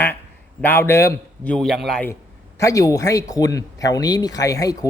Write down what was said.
ดาวเดิมอยู่อย่างไร ถ้าอยู่ให้คุณแถวนี้มีใครให้คุณ